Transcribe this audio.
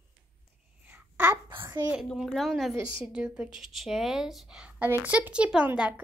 Après, donc là, on avait ces deux petites chaises avec ce petit panda.